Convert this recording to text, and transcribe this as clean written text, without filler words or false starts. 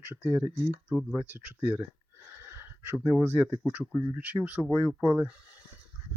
4 і тут 24. Щоб не возити кучу ключів з собою в поле.